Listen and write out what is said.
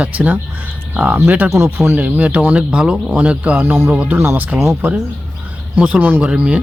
চাচ্ছি না। মেয়েটার কোনো ফোন নেই, মেয়েটা অনেক ভালো, অনেক নম্রভদ্র, নামাজ কালামও পড়ে, মুসলমান ঘরের মেয়ে।